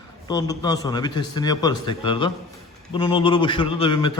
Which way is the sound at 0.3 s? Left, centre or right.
Centre.